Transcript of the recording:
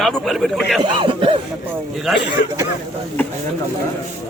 50 రూపాయలు పెట్టుకుంటే. కానీ.